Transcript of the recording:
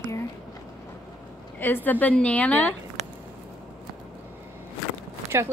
Here is the banana. Yeah. Chocolate.